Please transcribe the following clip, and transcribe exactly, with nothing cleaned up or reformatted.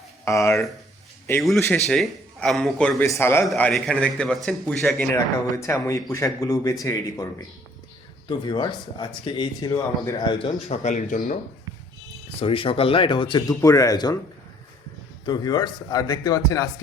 আর এগুলো শেষে আম্মু করবে সালাদ। আর এখানে দেখতে পাচ্ছেন পুঁইশাক এনে রাখা হয়েছে, আম্মু এই পুঁইশাকগুলো বেছে রেডি করবে। তো ভিউয়ার্স, আজকে এই ছিল আমাদের আয়োজন সকালের জন্য। সরি, সকাল না, এটা হচ্ছে দুপুরের আয়োজন। তো ভিউয়ার্স, আর দেখতে পাচ্ছেন আজকে।